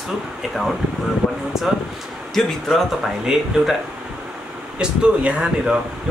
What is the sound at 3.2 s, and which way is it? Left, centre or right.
Speech, centre.